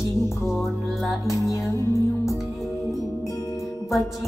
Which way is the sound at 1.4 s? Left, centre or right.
Left.